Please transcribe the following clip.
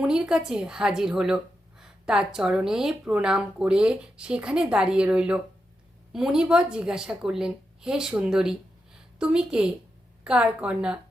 মুনির কাছে হাজির হলো। তার চরণে প্রণাম করে সেখানে দাঁড়িয়ে রইল। মুনিবর জিজ্ঞাসা করলেন, হে সুন্দরী, তুমি কে, কার কন্যা?